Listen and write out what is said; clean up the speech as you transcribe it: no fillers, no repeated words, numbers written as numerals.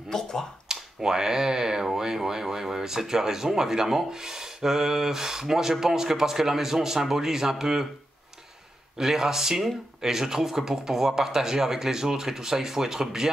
Pourquoi? Ouais, tu as raison, évidemment. Moi, je pense que parce que la maison symbolise un peu les racines, et je trouve que pour pouvoir partager avec les autres et tout ça, il faut être bien.